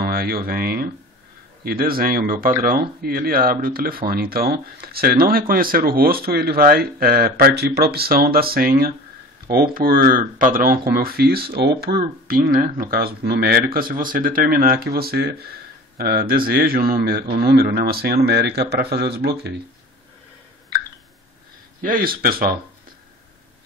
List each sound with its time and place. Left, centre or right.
0.0 s speech: right
21.8 s speech: right